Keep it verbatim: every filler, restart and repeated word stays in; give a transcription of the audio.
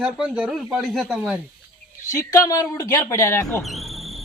સરપંચ, જરૂર પડી છે તમારી. સિક્કા મારું બધું ઘેર પડ્યા રાખો.